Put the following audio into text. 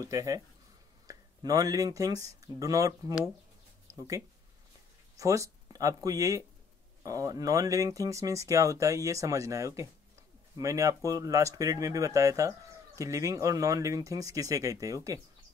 होते हैं। Non living things do not move. Okay, first आपको ये non living things means क्या होता है ये समझना है। ओके, मैंने आपको लास्ट पीरियड में भी बताया था कि लिविंग और non living things किसे कहते हैं। ओके।